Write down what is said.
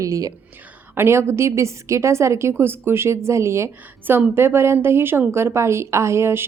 आहे आणि अगदी बिस्किटासारखी खुसखुशीत झाली आहे. संपेपर्यंत ही शंकरपाळी आहे अशी.